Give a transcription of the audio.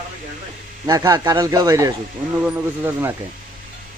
না খা, কাঁঠাল খেয়েও বাইরে আসুক, অন্য কোনো কিছু যাতে না খায়।